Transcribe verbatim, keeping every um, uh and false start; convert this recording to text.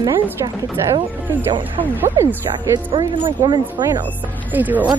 Men's jackets out, but they don't have women's jackets or even like women's flannels. They do a lot